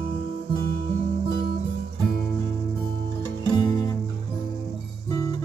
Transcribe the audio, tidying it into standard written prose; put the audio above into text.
(no speech)